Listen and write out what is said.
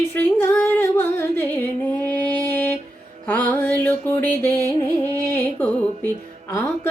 ಶೃಂಗಾರವಾದೇನೆ, ಹಾಲು ಕುಡಿದೇನೆ ಗೋಪಿ.